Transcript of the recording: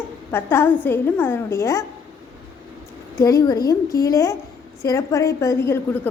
10வது செய்யுளும் அதனுடைய தெளிவுரையும் கீழே சிறப்பறை பகுதிகள் கொடுக்க.